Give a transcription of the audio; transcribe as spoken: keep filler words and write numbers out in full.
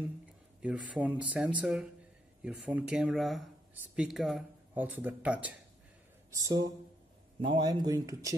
Your phone sensor, your phone camera, speaker, also the touch. So now I am going to check.